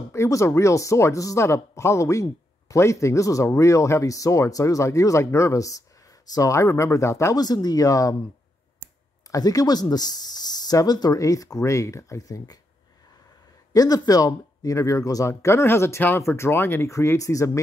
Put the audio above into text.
It was a real sword. This was not a Halloween plaything. This was a real heavy sword. So he was like nervous. So I remember that. That was in the, I think it was in the 7th or 8th grade, I think. In the film, the interviewer goes on, Gunnar has a talent for drawing and he creates these amazing